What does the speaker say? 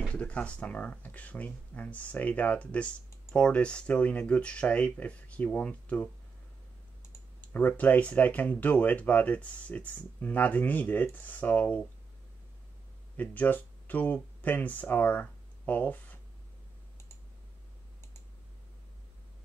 To the customer actually and say that this port is still in a good shape. If he wants to replace it, I can do it, but it's not needed. So it just two pins are off.